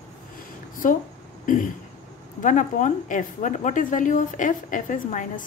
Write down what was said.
So 1 upon f. What is value of f? F is minus